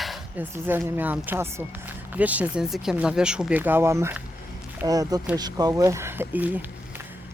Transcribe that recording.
Jezus, ja nie miałam czasu. Wiecznie z językiem na wierzchu biegałam do tej szkoły i